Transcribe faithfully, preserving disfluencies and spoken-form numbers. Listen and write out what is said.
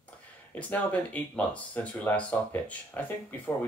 It's now been eight months since we last saw Pitch. I think before we